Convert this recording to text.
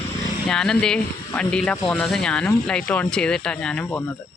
ഞാനെന്തേ വണ്ടിയിലാണ് പോകുന്നത്. ഞാനും ലൈറ്റ് ഓൺ ചെയ്തിട്ടാണ് ഞാനും പോകുന്നത്.